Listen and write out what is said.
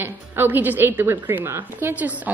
Oh, he just ate the whipped cream off. You can't just